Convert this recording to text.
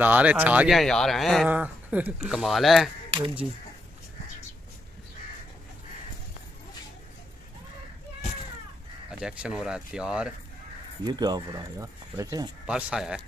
यार छा गया यार हैं। हाँ। कमाल है। हाँ जी। इंजेक्शन हो रहा है तैयार। ये क्या हो रहा है यार? वैसे पर्स आया है।